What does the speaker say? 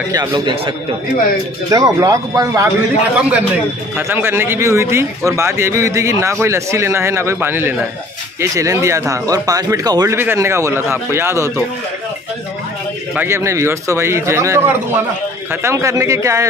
बाकी आप लोग देख सकते हो। देखो ब्लॉग पर बात हुई थी खत्म करने की, खत्म करने की भी हुई थी और बात ये भी हुई थी कि ना कोई लस्सी लेना है ना कोई पानी लेना है, ये चैलेंज दिया था और 5 मिनट का होल्ड भी करने का बोला था, आपको याद हो तो। बाकी अपने व्यूअर्स तो भाई जेन्युइन कर दूंगा ना। खत्म करने के क्या है।